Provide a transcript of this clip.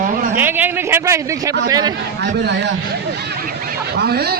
เก่งเก่งดึงแขนไปดึงแขนไปเตะเลย หายไปไหนอ่ะ เอาเฮ้ย